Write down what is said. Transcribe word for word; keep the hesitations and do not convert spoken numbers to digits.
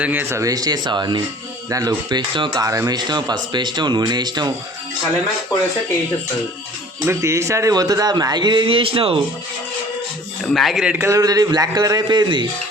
చేస్తావు? వేస్ట్ చేస్తావు అన్ని. దాంట్లో ఉప్పు వేసినావు, కారం వేసినావు, పసుపు వేసినావు, నూనె వేసినావు. కలమాక్ పొడి వేస్తే టేస్ట్ వస్తుంది. నువ్వు తీసినా పోతుందా? మ్యాగీ ఏం చేసినావు? Maggi red colour ఉంటుంది, బ్లాక్ కలర్ అయిపోయింది.